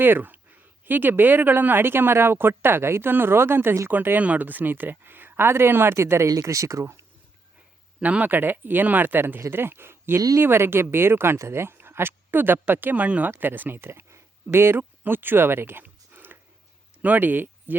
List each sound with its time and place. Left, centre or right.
0.0 s speech: right
4.2 s speech: right
8.0 s speech: right
14.1 s a sound: right
15.0 s speech: right
15.8 s a sound: right
17.0 s speech: right